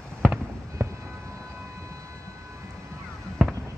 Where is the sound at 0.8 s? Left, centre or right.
Right.